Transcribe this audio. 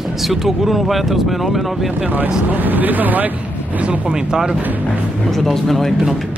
Se o Toguro não vai até os menores, o menor vem até nós. Então, fideliza no like, fideliza no comentário. Vamos ajudar os menores aí que não.